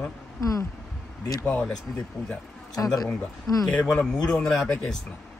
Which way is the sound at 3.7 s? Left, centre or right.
Centre.